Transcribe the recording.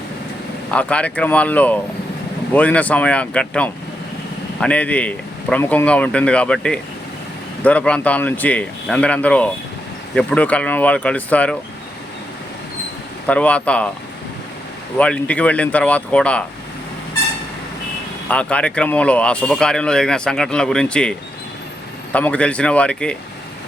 ఆ కార్యక్రమాల్లో భోజన సమయ ఘట్టం అనేది ప్రముఖంగా ఉంటుంది కాబట్టి దూర ప్రాంతాల నుంచి అందరందరూ ఎప్పుడూ కలవని వాళ్ళు కలుస్తారు. తర్వాత వాళ్ళ ఇంటికి వెళ్ళిన తర్వాత కూడా ఆ కార్యక్రమంలో, ఆ శుభకార్యంలో జరిగిన సంఘటనల గురించి తమకు తెలిసిన వారికి.